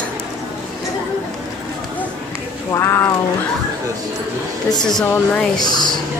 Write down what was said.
Wow. This is all nice.